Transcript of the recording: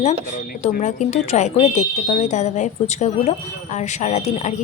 তো তোমরা কিন্তু ট্রাই করে দেখতে পারো এই দাদাভাইয়ের ফুচকাগুলো। আর সারাদিন আর কি।